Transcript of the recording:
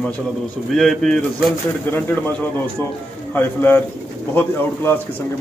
माशाल्लाह दोस्तों, VIP resulted guaranteed माशाल्लाह दोस्तों, हाई फ्लायर बहुत ही आउट क्लास किस्म के।